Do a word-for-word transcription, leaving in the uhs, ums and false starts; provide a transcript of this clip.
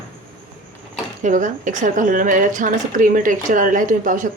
हे बघा, एकसारखं हलवलं, याला छान असं क्रीमी टेक्स्चर आलेलं आहे, तुम्ही पाहू शकता.